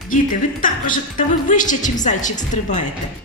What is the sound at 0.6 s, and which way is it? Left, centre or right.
A woman's voice, left.